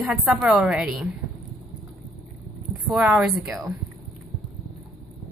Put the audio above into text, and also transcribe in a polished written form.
Had supper already. Like 4 hours ago.